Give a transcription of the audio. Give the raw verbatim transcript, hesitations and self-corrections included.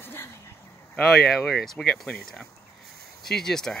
Oh yeah, there is. We got plenty of time. She's just a